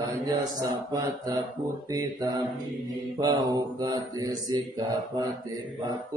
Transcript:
sabbattha vuḍḍhibhāvāya bahugate sikkhāpade.